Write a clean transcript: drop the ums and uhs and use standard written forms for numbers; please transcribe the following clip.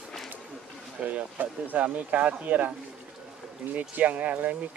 Rồi phải tự ra mi cá chia ra. Mi chiang là mi.